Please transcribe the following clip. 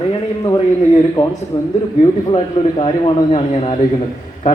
എന്ന് പറയുന്ന ഈ ഒരു കോൺസെപ്റ്റ് എന്തൊരു ബ്യൂട്ടിഫുൾ ആയിട്ടുള്ള ഒരു കാര്യമാണെന്നാണ് ഞാൻ ആലോചിക്കുന്നത്.